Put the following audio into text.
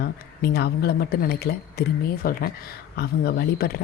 நீங்கள் அவங்கள மட்டும் நினைக்கல, திரும்பியும் சொல்கிறேன், அவங்க வழிபடுற.